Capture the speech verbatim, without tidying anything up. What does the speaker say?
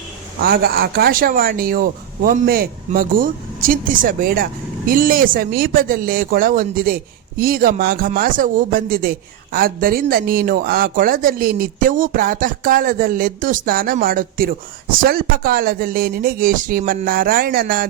ಆಗ ಆಕಾಶವಾಣಿಯು ಒಮ್ಮೆ, ಮಗು, ಚಿಂತಿಸಬೇಡ, ಇಲ್ಲೇ ಸಮೀಪದಲ್ಲೇ ಕೊಳವೊಂದಿದೆ. ಈಗ ಮಾಘಮಾಸವೂ ಬಂದಿದೆ. ಆದ್ದರಿಂದ ನೀನು ಆ ಕೊಳದಲ್ಲಿ ನಿತ್ಯವೂ ಪ್ರಾತಃ ಕಾಲದಲ್ಲೆದ್ದು ಸ್ನಾನ ಮಾಡುತ್ತಿರು. ಸ್ವಲ್ಪ ಕಾಲದಲ್ಲೇ ನಿನಗೆ ಶ್ರೀಮನ್ನಾರಾಯಣನ.